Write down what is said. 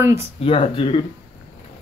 Yeah, dude.